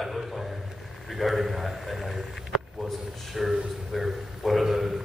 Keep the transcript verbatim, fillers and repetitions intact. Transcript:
Have a plan regarding that, and I wasn't sure, it wasn't clear, what are the